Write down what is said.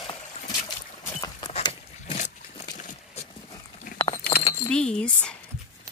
These